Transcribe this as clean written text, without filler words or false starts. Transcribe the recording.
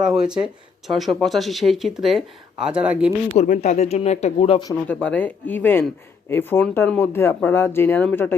হয়েছে 685। সেই ক্ষেত্রে আর যারা গেমিং করবেন তাদের জন্য একটা গুড অপশন হতে পারে। ইভেন এই ফোনটার মধ্যে আপনারা যে ন্যানোমিটারটা